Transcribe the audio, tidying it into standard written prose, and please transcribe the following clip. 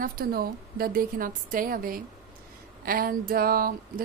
Enough to know that they cannot stay away. And the